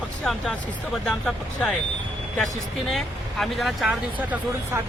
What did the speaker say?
पक्ष आमचा शिस्तबद्ध आमचा पक्ष आहे. त्या शिस्तीने आम्ही त्यांना 4 दिवसाचा सोडून 7.